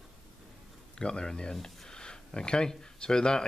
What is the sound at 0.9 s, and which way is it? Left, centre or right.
Speech, centre.